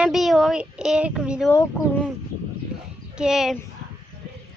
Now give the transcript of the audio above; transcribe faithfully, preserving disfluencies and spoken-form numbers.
भी और एक व्लॉग हूँ कि।